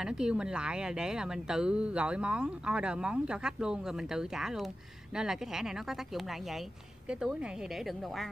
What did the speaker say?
Nó kêu mình lại là để là mình tự gọi món, order món cho khách luôn, rồi mình tự trả luôn. Nên là cái thẻ này nó có tác dụng là như vậy. Cái túi này thì để đựng đồ ăn.